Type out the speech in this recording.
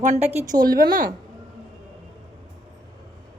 ঘন্টা কি চলবে মা?